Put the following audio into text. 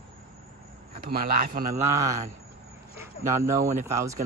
I put my life on the line, not knowing if I was gonna.